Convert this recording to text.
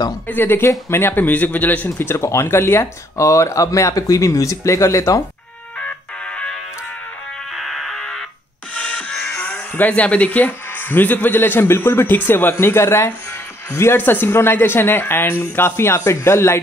हूँ। ये देखिए मैंने यहाँ पे music visualisation feature को ऑन कर लिया है और अब मैं यहाँ पे कोई भी म्यूजिक प्ले कर लेता हूँ। तो गाइस यहाँ पे देखिए म्यूजिक विजुअलाइजेशन बिल्कुल भी ठीक से वर्क नहीं कर रहा है, वियर्ड सा सिंक्रोनाइजेशन है एंड काफी यहाँ पे डल लाइट।